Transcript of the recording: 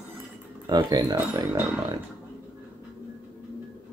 Okay, nothing. Never mind.